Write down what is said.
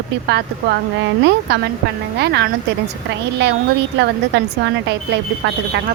எப்படி பார்த்துக்குவாங்கன்னு கமெண்ட் பண்ணுங்கள், நானும் தெரிஞ்சுக்கிறேன். இல்லை உங்கள் வீட்டில் வந்து கன்சீவான டயத்தில் எப்படி பார்த்துக்கிட்டாங்க?